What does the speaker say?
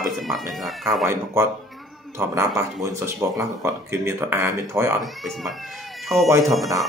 ពេជ្រសម្បត្តិមានថាការវាយរបស់គាត់ធម្មតាប៉ះជាមួយនឹងសិស្សច្បងខ្លះគាត់គឺមានរអាមានថយអត់ទេពេជ្រសម្បត្តិឈរវាយធម្មតា។